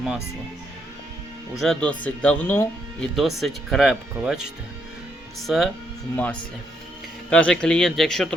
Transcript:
Масло. Уже досить давно і досить крепко, бачите? Все в маслі. Каже клієнт, якщо